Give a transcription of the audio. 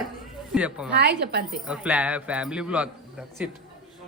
చెప్పమ్మా. Hi చెప్పంతే. Family vlog, that's it.